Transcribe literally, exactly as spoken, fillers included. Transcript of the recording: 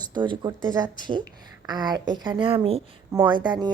তৈরি করতে যাচ্ছি। আর এখানে আমি ময়দা নিয়ে।